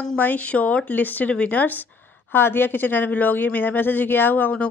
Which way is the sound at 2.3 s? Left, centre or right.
Left.